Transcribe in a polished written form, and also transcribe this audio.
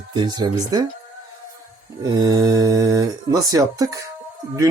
Tenceremizde. Nasıl yaptık? Dün